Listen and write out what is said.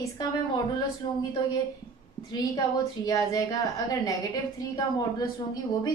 इसका मैं मॉडुलस लूंगी तो ये 3 का वो 3 आ जाएगा, अगर -3 का मॉडुलस लूंगी वो भी।